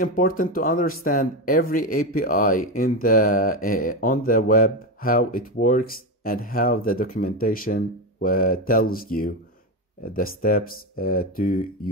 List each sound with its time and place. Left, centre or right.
0.0 s speech: left